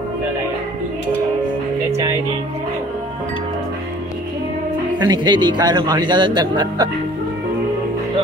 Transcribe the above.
再来，再加一点。那你可以离开了吗？你在这等了。